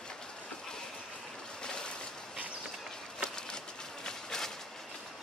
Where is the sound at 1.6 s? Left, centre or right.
Left.